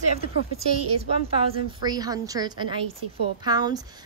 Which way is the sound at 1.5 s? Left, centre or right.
Centre.